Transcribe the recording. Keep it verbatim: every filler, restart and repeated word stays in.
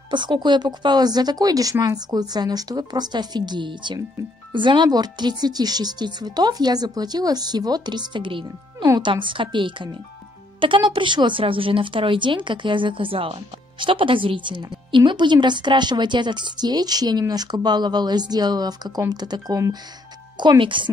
Поскольку я покупала за такую дешманскую цену, что вы просто офигеете. За набор тридцати шести цветов я заплатила всего триста гривен. Ну, там, с копейками. Так оно пришло сразу же на второй день, как я заказала. Что подозрительно. И мы будем раскрашивать этот скетч. Я немножко баловала, сделала в каком-то таком комикс.